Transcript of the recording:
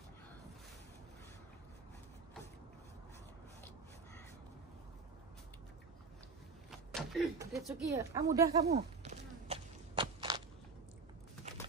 Ritsuki ya, kamu udah kamu.